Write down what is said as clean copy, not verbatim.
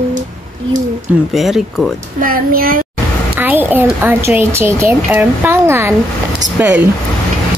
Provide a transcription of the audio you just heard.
U. Very good. Mommy, I am Audrey Jaden Ermpangan. Spell.